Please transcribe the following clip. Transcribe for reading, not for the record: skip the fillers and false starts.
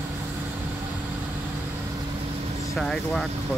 Sidewalk.